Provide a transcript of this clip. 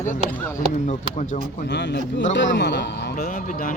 నొప్పి కొంచెం కొంచెం. నొప్పి ఉంటుంది మళ్ళా. నొప్పి దాని.